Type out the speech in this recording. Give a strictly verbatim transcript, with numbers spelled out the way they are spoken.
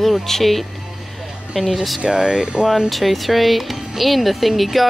Little cheat, and you just go one, two, three, in the thing you go.